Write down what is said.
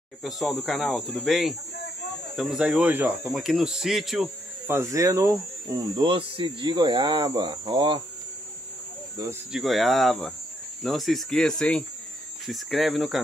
E aí, pessoal do canal, tudo bem? Estamos aí hoje, ó. Estamos aqui no sítio fazendo um doce de goiaba, ó. Doce de goiaba. Não se esqueça, hein? Se inscreve no canal.